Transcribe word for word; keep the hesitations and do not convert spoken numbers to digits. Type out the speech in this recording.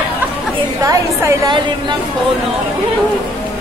Inday sa ilalim ng puno.